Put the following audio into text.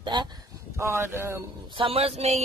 है और समर्स में।